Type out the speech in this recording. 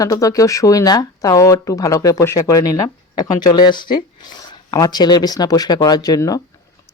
তো কেউ শুই না, তাও একটু ভালো করে পরিষ্কার করে নিলাম। এখন চলে আসছি আমার ছেলের বিছানা পরিষ্কার করার জন্য।